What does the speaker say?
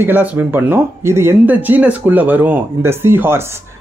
Swim பண்ணும். இது எந்த ஜீனஸ்குள்ளே வரும் இந்த சீ ஹார்ஸ்?